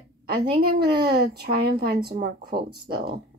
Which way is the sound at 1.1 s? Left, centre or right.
Right.